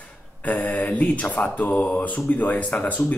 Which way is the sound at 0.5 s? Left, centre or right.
Left.